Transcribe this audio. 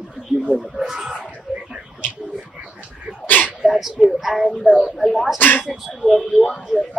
Give all the best. That's true. And a last message to your viewers, your